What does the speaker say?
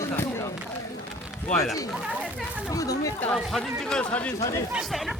이거 너무 예쁘다. 사진 찍어요, 사진, 사진.